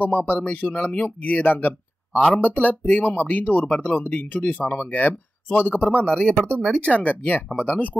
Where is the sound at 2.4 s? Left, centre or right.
Left.